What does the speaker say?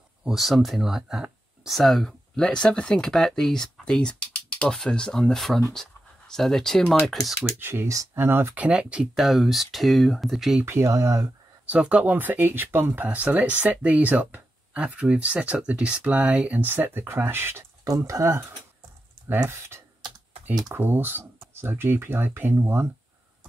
or something like that. So let's have a think about these buffers on the front. So they're two micro switches, and I've connected those to the GPIO. So I've got one for each bumper. So let's set these up after we've set up the display and set the crashed. Bumper left equals, so GPI pin 1.